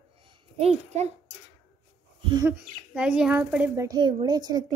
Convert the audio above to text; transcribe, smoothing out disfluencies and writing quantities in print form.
ए चल। गाइस यहाँ पर बैठे बड़े अच्छे लगते।